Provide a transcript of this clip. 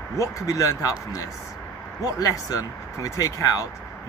What can be learned out from this? What lesson can we take out?